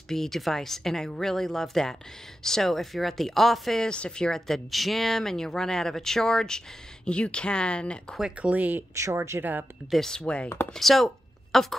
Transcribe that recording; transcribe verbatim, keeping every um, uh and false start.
B device, and I really love that. So if you're at the office, if you're at the gym and you run out of a charge, you can quickly charge it up this way. So of